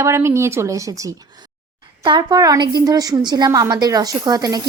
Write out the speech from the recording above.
আবার আমি নিয়ে চলে এসেছি। তারপর অনেকদিন ধরে শুনছিলাম আমাদের রসখোয়াতে নাকি